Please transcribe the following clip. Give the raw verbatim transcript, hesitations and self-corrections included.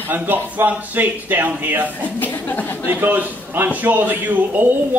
And got front seats down here, because I'm sure that you all